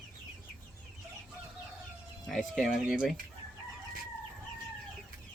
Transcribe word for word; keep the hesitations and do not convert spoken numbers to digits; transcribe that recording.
Ayos kayo mga kajiboy.